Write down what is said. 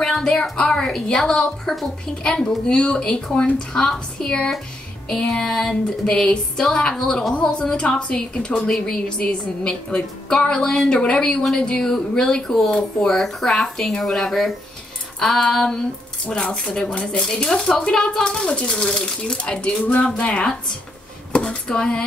Around there are yellow, purple, pink, and blue acorn tops here, and they still have the little holes in the top, so you can totally reuse these and make like garland or whatever you want to do. Really cool for crafting or whatever. What else did I want to say? They do have polka dots on them, which is really cute. I do love that. Let's go ahead.